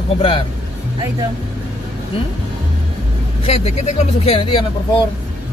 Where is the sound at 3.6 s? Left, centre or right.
Left.